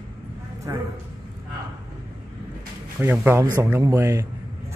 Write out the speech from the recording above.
ใช่ครับ ก็ยังพร้อมส่งนักมวย